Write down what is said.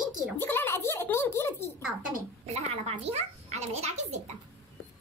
كيلو. دي كلها مقادير 2 كيلو دقيق. تمام، كلها على بعضيها على ما ندعك الزبدة.